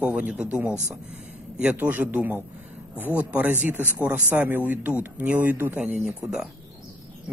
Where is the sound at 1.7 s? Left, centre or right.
Right.